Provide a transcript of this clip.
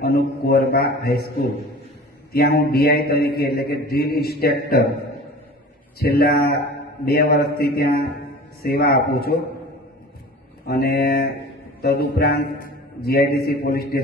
Anup Kunvarba high school, ત્યાં હું D I તરીકે, એટલે કે ડ્રીલ ઇન્સ્ટ્રક્ટર, છેલ્લા 2 વર્ષથી ત્યાં સેવા આપું છું અને તદુપરાંત જીઆઈડીસી પોલીસ.